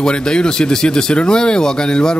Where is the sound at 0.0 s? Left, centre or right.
Centre.